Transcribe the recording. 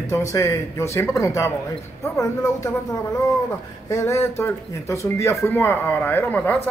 Entonces yo siempre preguntábamos, no, pero a él no le gusta tanto la pelota, él esto, él. Y entonces un día fuimos a Varadero, a Matanza.